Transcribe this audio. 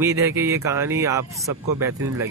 उम्मीद है कि ये कहानी आप सबको बेहतरीन लगी।